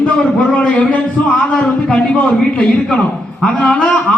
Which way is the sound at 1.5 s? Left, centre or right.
Centre.